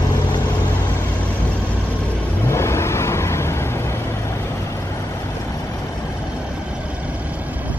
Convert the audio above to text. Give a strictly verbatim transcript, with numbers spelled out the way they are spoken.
(no speech)